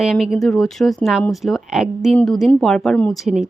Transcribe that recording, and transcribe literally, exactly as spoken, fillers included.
তাই আমি কিন্তু রোজ রোজ না মুছলেও একদিন দুদিন পর পর মুছে নিই।